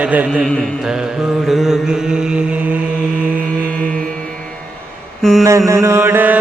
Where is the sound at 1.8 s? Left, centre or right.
Centre.